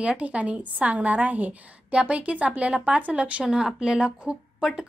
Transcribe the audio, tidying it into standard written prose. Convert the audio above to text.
या ठिकाणी सांगणार आहे. त्यापैकीच आपल्याला 5 लक्षणं आपल्याला खूप पटकन.